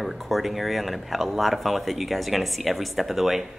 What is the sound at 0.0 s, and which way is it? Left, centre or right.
Speech, centre.